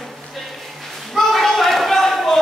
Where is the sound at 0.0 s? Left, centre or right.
Centre.